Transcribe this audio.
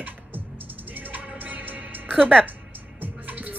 คือแบบ